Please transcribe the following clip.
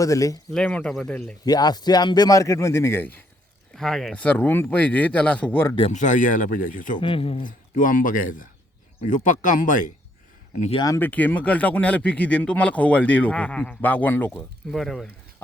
बदले. लय मोठा बदल आहे. हे आजचे आंबे मार्केटमध्ये निघायचे. हा काय? असं रुंद पाहिजे त्याला, असं वर ढेमसा यायला पाहिजे अशी चौक. तो आंबा घ्यायचा. ह्यो पक्का आंबा आहे आणि हे आंबे केमिकल टाकून याला पिकी देईन, तुम्हाला खाऊ घाल दे लोक, बागवान लोक. बरोबर.